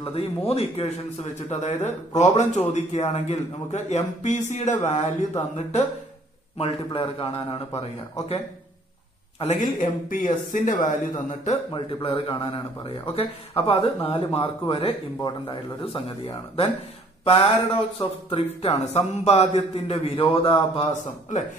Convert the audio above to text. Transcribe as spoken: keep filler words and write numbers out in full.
ഈ മൂന്ന് ഇക്വേഷൻസ് വെച്ചിട്ട്, അതായത് പ്രോബ്ലം ചോദിക്കുകയാണെങ്കിൽ നമുക്ക് എം പി സിയുടെ വാല്യൂ തന്നിട്ട് മൾട്ടിപ്ലയർ കാണാനാണ് പറയുക. ഓക്കെ, അല്ലെങ്കിൽ എം പി എസിന്റെ വാല്യൂ തന്നിട്ട് മൾട്ടിപ്ലയർ കാണാനാണ് പറയുക. ഓക്കെ, അപ്പൊ അത് നാല് മാർക്ക് വരെ ഇമ്പോർട്ടന്റ് ആയിട്ടുള്ള ഒരു സംഗതിയാണ്. Then paradox of thrift ആണ്, സമ്പാദ്യത്തിന്റെ വിരോധാഭാസം, അല്ലെ?